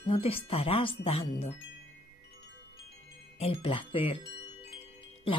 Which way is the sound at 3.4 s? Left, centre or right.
Left.